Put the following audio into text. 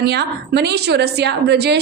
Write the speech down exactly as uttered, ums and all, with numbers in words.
Manish Chaurasia, Brajesh.